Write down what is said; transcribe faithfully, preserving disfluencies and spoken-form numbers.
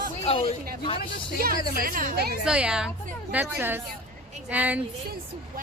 Oh, do you want to go stand by the merch booth over there? So yeah, that's us. And.